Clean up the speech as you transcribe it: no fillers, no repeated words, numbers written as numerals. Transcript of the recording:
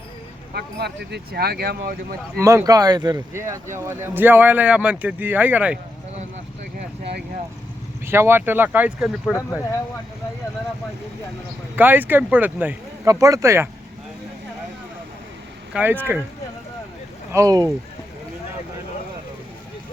हाक मारते ते, चहा घ्या माऊली म्हणते. मग काय तर. जे जेवायला. जेवायला या म्हणते ती, आहे का नाही? चला, नाश्ता घ्या, चहा घ्या. ह्या वाटेला काहीच कमी पडत नाही. ह्या वाटेला येणारा पाहिजे, घेणारा पाहिजे. काहीच कमी पडत नाही का? पडतं या काहीच कमी हो.